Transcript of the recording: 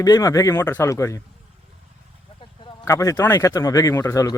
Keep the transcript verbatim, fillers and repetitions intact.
બેમાં ભેગી મોટર ચાલુ કરીએ, કાં પછી ત્રણેય ખેતરમાં ભેગી મોટર ચાલુ.